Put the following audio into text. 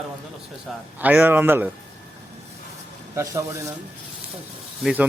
600 వస్తాయి సార్. 500-600. కష్టపడినాను. నీ సొంత.